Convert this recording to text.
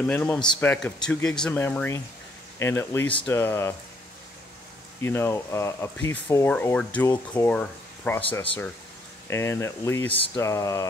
A minimum spec of 2 gigs of memory and at least a P4 or dual core processor, and at least